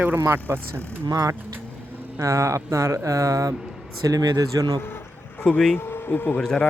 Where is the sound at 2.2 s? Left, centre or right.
Right.